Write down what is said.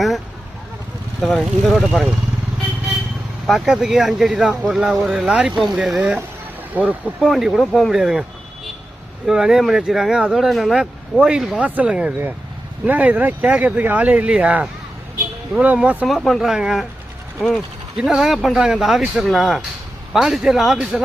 இந்த பாருங்க, இந்த ரோட்டை பாருங்கள். பக்கத்துக்கு 5 அடி தான். ஒரு லாரி போக முடியாது, ஒரு குப்பை வண்டி கூட போக முடியாதுங்க. இவ்வளோ அநியாயம் பண்ணி வச்சுருக்காங்க. அதோட என்னென்னா கோயில் வாசலுங்க இது. என்னங்க இதெல்லாம் கேட்கறதுக்கு ஆளே இல்லையா? இவ்வளோ மோசமாக பண்ணுறாங்க. என்னதாங்க பண்ணுறாங்க இந்த ஆஃபீஸர்னா? பாண்டிச்சேரியில் ஆஃபீஸர்னா.